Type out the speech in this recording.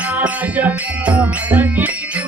नाशक म्हणती.